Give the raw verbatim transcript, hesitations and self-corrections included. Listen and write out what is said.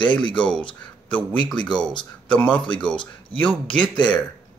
Daily goals, the weekly goals, the monthly goals. You'll get there.